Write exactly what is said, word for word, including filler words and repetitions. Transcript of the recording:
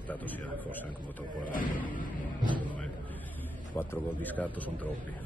Sia forse anche un po' troppo largo, secondo me quattro gol di scarto sono troppi.